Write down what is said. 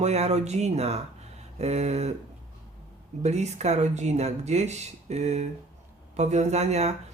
Moja rodzina, bliska rodzina, gdzieś powiązania.